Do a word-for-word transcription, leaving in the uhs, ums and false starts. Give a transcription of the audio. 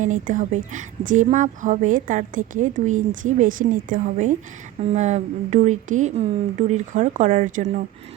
নিতে হবে। যে মাপ হবে তার থেকে দুই ইঞ্চি বেশি নিতে হবে ডুরিটি, ডুরির ঘর করার জন্য।